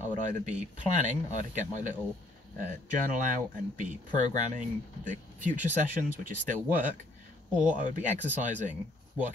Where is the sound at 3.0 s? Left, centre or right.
Right.